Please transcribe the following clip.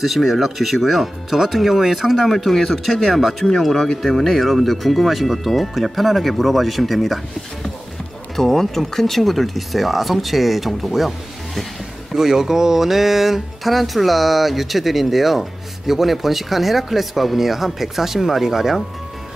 있으시면 연락 주시고요. 저 같은 경우에 상담을 통해서 최대한 맞춤형으로 하기 때문에 여러분들 궁금하신 것도 그냥 편안하게 물어봐 주시면 됩니다. 돈 좀 큰 친구들도 있어요. 아성체 정도고요. 네. 그리고 요거는 타란툴라 유체들인데요. 요번에 번식한 헤라클레스 바분이에요. 한 140마리가량.